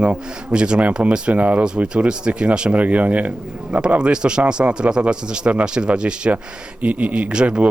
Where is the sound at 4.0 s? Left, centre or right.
Right.